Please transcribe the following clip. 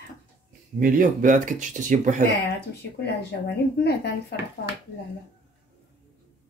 Milieu بعد كتشتت هي بوحدها. غتمشي كلها الجوانب، من بعد نفرقوها كلها.